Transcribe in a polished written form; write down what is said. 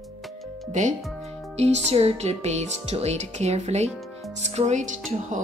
Then, insert the beads to it carefully, screw it to hold.